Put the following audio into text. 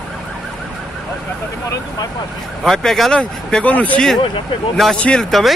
Tá demorando demais pra vir. Vai pegar, pegou no Chile? Já pegou. Na Chile também?